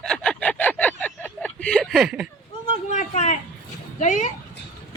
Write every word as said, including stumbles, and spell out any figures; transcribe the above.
ઉમંગમાં કાંઈ જઈએ.